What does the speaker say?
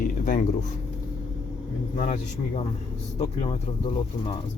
Węgrów. Więc na razie śmigam 100 km do lotu na